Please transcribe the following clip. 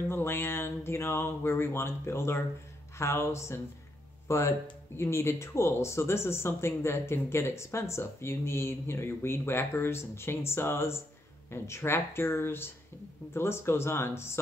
The land, you know, where we wanted to build our house, but you needed tools. So this is something that can get expensive. You need, you know, your weed whackers and chainsaws and tractors. The list goes on.